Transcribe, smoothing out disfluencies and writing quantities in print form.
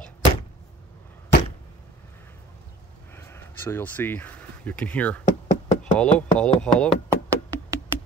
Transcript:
So you'll see, you can hear hollow, hollow, hollow.